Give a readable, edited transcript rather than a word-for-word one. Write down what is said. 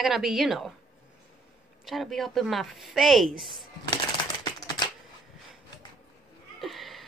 Gonna be, you know, try to be up in my face.